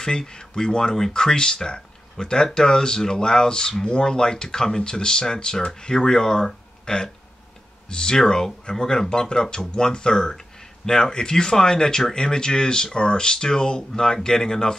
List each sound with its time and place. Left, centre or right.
0.0 s speech: centre